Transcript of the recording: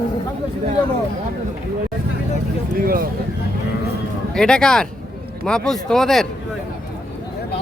এটা কার মাহফুজ, তোমাদের?